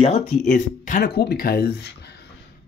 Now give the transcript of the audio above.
Reality is kind of cool because